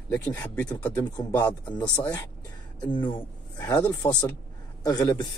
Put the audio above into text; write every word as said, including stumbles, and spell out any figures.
لكن حبيت نقدم لكم بعض النصائح أنه هذا الفصل أغلب.